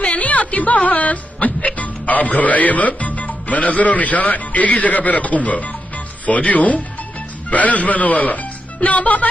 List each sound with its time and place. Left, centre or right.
0.0 s music: left
6.2 s a man's voice: left